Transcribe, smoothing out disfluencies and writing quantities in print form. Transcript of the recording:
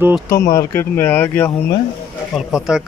दोस्तों मार्केट में आ गया हूँ मैं और पता।